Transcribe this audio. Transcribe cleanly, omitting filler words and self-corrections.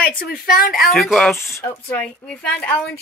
Alright, so we found Alan. Too close. Oh, sorry. We found Alan.